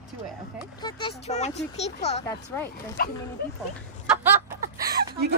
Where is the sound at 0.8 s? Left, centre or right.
Centre.